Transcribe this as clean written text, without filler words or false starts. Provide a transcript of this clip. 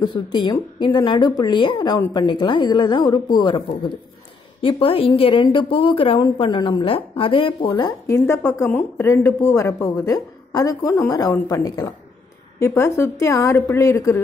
சுற்றியும் இந்த நடுப்புள்ளியை ரவுண்ட் பண்ணிக்கலாம். இதில் தான் ஒரு பூ வரப்போகுது. இப்போ இங்கே ரெண்டு பூவுக்கு ரவுண்ட் பண்ணணும்ல, அதே போல் இந்த பக்கமும் ரெண்டு பூ வரப்போகுது. அதுக்கும் நம்ம ரவுண்ட் பண்ணிக்கலாம். இப்போ சுற்றி 6 புள்ளி இருக்கிற.